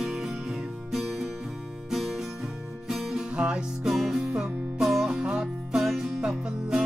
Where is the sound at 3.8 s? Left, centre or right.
Centre.